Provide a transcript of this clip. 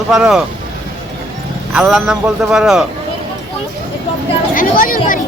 পারো? আল্লাহর নাম বলতে পারো? আমি গজল পারি।